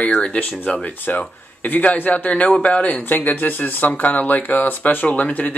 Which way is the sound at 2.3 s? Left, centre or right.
Left.